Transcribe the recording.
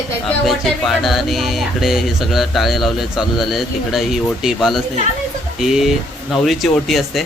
आंब्याची पानं आणि इकडे हे सगळं टाळे लावले चालू झाले. तिकडे ही ओटी बालसनी, ही नवरीची ओटी असते.